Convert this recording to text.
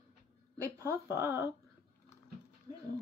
They puff up. Yeah.